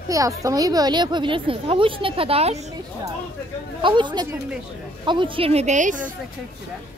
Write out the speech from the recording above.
Kıyaslamayı böyle yapabilirsiniz. Havuç ne kadar? Havuç ne kadar? 25 lira. Havuç 25. Pırasa 40 lira.